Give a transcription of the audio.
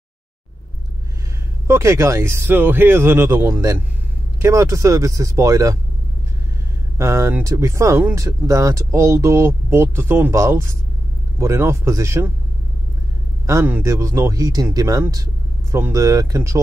Okay guys, so here's another one then. Came out to service this boiler and we found that although both the zone valves were in off position and there was no heating demand from the control